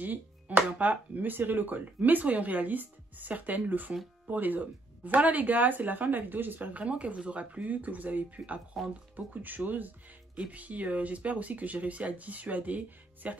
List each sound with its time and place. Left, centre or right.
0.0 s speech: right
6.7 s speech: right
8.8 s speech: centre
9.1 s speech: right